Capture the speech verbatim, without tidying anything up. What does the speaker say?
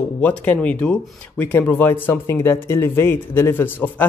What can we do? We can provide something that elevate the levels of.